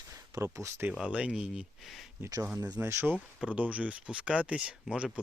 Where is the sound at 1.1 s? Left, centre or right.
Centre.